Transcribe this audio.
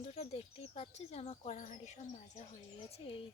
বন্ধুরা দেখতেই পাচ্ছ যে আমার কড়াহাঁড়ি সব মাজা হয়ে গেছে। এই।